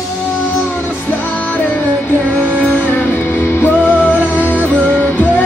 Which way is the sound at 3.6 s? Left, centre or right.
Left.